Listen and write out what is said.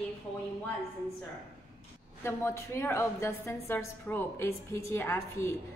4-in-1 sensor. The material of the sensor's probe is PTFE.